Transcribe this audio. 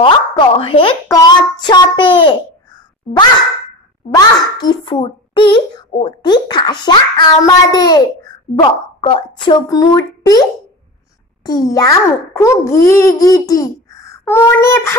কহে কচ্ছপে, বাহ বাহ কি ফুর্তি, অতি খাসা আমাদের বকচ্ছপ মূর্তি। টিয়া মুখু গিরগিটি মনে।